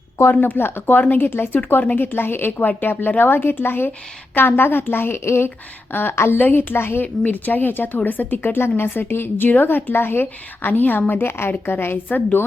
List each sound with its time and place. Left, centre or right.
0.4 s a woman's voice: left
5.9 s a woman's voice: left
7.3 s a woman's voice: left
11.1 s a woman's voice: left
12.0 s speech: left